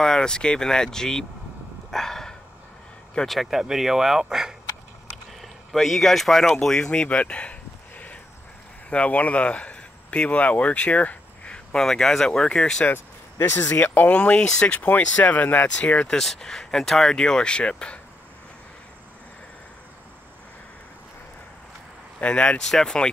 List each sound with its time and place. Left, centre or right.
0.0 s speech: centre
1.9 s dog: centre
3.3 s speech: centre
8.9 s speech: left
12.9 s vehicle: left
13.7 s speech: left
14.8 s speech: left
16.2 s speech: centre
22.2 s speech: centre